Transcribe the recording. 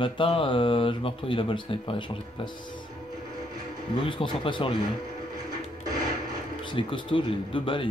Matin, je me retrouve, il a le sniper, il a changé de place. Il vaut mieux se concentrer sur lui. Hein. En plus, il est costaud, j'ai deux balles et